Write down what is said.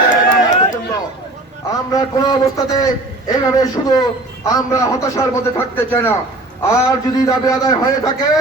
আমরা কোনো অবস্থাতে এইভাবে শুধু আমরা হতাশার মধ্যে থাকতে চাই না। আর যদি দাবি আদায় হয়ে থাকে।